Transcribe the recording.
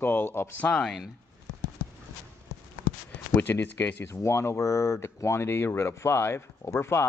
Of sine, which in this case is 1 over the quantity root of 5 over 5.